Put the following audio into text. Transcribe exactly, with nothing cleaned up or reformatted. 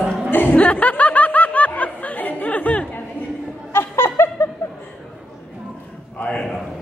I got nothing.